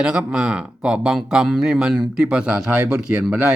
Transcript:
นะครับ ก็บางกำนี่มันตี้ภาษาไทยเปิ้นเขียนบ่ได้